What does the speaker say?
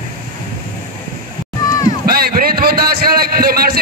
Baik, beri tepuk tangan sekali lagi untuk Marching.